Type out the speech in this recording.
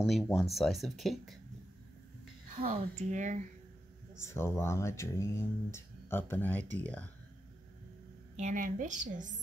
Only one slice of cake. Oh dear. So Llama dreamed up an idea. And ambitious.